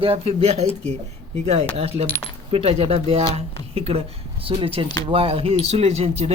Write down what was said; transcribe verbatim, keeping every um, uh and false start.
फिब्या आहेत की. ही काय असल्या पिठाच्या डब्या, इकडं सुलेशनची वा ही सुलेशनची.